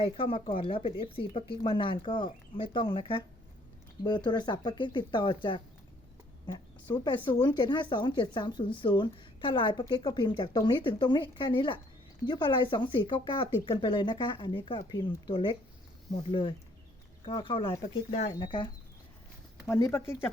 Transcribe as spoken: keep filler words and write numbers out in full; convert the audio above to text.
เข้ามาก่อนแล้วเป็น FC ป้ากิ๊กมานานก็ไม่ต้องนะคะ เบอร์โทรศัพท์ป้ากิ๊กติดต่อจาก ศูนย์ แปด ศูนย์ เจ็ด ห้า สอง เจ็ด สาม ศูนย์ ศูนย์ ถ้าไลน์ป้ากิ๊กก็พิมพ์จากตรงนี้ถึงตรงนี้แค่นี้แหละยุพลัยสองสี่เก้าเก้า ติดกันไปเลยนะคะ อันนี้ก็พิมพ์ตัวเล็กหมดเลย ก็เข้าไลน์ป้ากิ๊กได้นะคะ วันนี้ป้ากิ๊กจะ